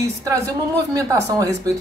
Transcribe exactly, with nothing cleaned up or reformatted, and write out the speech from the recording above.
Trazer uma movimentação a respeito.